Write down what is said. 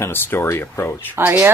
Kind of story approach. I